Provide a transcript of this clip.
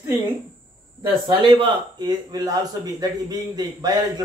Thing, the saliva will also be, that being the biological.